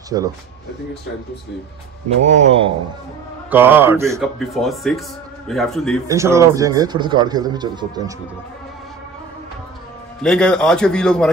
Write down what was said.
चलो। I think it's time to sleep. No cards. Wake up before 6. We have to leave. इंशाल्लाह उठ जाएंगे, थोड़े से कार्ड खेलते हैं, चल सोते हैं इंशाल्लाह। लेकिन आज के वीलॉग हमारा।